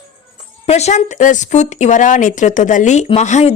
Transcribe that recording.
ಪ್ರಶಾಂತ್ ರಜಪೂತ್ ಇವರ ನೇತೃತ್ವದಲ್ಲಿ ಮಹಾಯುದ್ಧ.